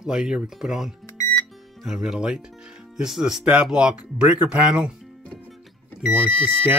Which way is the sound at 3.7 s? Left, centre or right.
Centre.